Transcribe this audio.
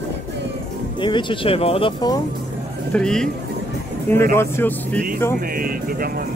E invece c'è Vodafone, Tree, un negozio sfitto. Disney, dobbiamo andare.